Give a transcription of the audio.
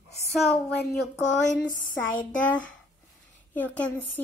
So when you go inside, you can see.